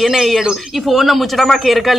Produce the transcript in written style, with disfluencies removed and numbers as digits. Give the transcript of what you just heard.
ఇయ్యనే ఇయ్యడు. ఈ ఫోన్ ముచ్చట మాకు ఎరక.